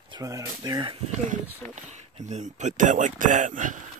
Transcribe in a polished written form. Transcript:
Throw that up there. And then put that like that.